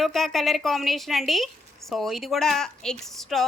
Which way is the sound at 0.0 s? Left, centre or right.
Centre.